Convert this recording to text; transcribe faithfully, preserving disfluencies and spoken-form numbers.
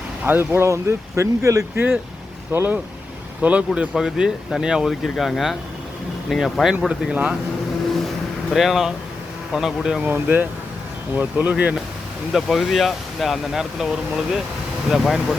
அதுபோல் வந்து பெண்களுக்கு தொழ தொழக்கூடிய பகுதி தனியாக ஒதுக்கியிருக்காங்க. நீங்கள் பயன்படுத்திக்கலாம். பிரயாணம் பண்ணக்கூடியவங்க வந்து உங்கள் தொழுகையை இந்த பகுதியாக இந்த அந்த நேரத்தில் வரும் பொழுது இதை பயன்படுத்தி.